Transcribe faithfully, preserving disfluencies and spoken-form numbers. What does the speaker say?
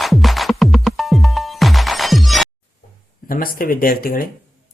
ನಮಸ್ತೆ ವಿದ್ಯಾರ್ಥಿಗಳೇ.